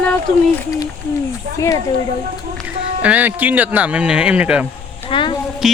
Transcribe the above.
না তুমি ছেড়ে তো ওইটা। কি নাম এমনি এমনি কাম। হ্যাঁ। কি?